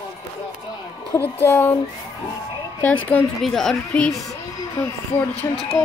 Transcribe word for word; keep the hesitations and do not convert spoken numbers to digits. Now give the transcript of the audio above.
Put it down. That's going to be the other piece for the tentacle.